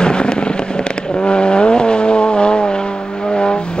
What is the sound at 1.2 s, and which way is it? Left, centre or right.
Vehicle, left.